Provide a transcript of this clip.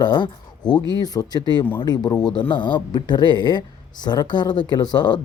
ಹೋಗಿ ಸ್ವಚ್ಛತೆ ಮಾಡಿ ಬರುವುದನ್ನು ಬಿಟ್ಟರೆ ಸರ್ಕಾರದ ಕೆಲಸ.